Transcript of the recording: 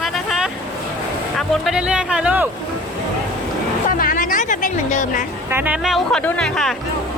มานะคะ อ่ะหมุนไปเรื่อยๆค่ะลูก ป๊าป๊ามันน่าจะเป็นเหมือนเดิมนะ ไหนๆแม่อูขอดูหน่อยค่ะ